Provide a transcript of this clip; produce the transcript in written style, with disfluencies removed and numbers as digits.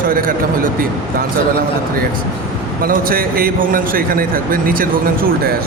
6 কাটলাম হলো 3, তো আনসার পেলাম আমাদের 3x। মানে হচ্ছে এই ভগ্নাংশ এখানেই থাকবে, নিচের ভগ্নাংশ উল্টায় আসবে।